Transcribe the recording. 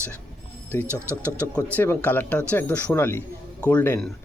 তো এই চকচক চকচক করছে এবং কালারটা হচ্ছে একদম সোনালি, গোল্ডেন।